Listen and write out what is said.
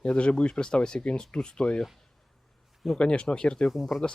Я даже боюсь представити, скільки він тут стоїть. Ну, звісно, хер ти його кому продаси.